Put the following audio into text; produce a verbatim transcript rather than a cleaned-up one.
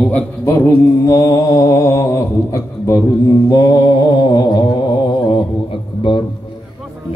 Akbar, Allah Akbar, Allah Akbar.